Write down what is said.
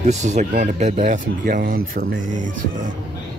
This is like going to Bed Bath & Beyond for me. So.